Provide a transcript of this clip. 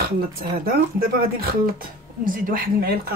خلطت هذا، دابا غادي نخلط نزيد واحد المعلقة.